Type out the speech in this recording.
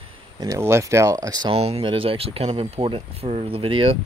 And it left out a song that is actually kind of important for the video.